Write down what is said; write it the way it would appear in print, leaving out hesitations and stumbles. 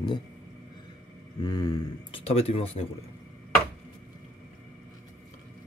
ね。うん。ちょっと食べてみますね、これ。